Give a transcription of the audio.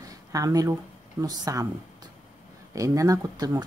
هعمله نص عمود، لأن أنا كنت.